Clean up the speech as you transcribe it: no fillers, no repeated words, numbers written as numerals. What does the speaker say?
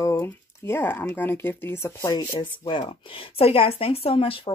Yeah, I'm going to give these a play as well. So you guys, thanks so much for